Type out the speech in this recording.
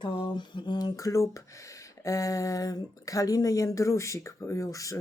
To klub Kaliny Jędrusik już.